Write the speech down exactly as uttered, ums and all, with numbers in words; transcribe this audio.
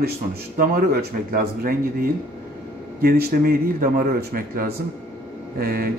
Sonuç. Damarı ölçmek lazım. Rengi değil, genişlemeyi değil, damarı ölçmek lazım. Ee,